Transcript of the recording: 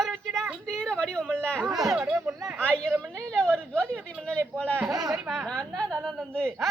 சுந்தீர வடிவம் இல்ல, 1000 மின்னலில ஒரு ஜோதிபதி மின்னலை போல நான் தான் தந்து.